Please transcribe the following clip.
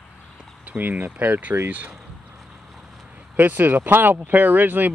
Between the pear trees. This is a pineapple pear originally,